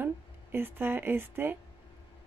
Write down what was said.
Está este.